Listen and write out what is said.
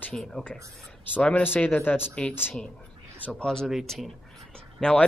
Okay, so I'm going to say that that's 18. So positive 18. Now I